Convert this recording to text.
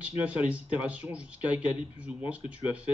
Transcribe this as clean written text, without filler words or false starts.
Continuer à faire les itérations jusqu'à égaler plus ou moins ce que tu as fait.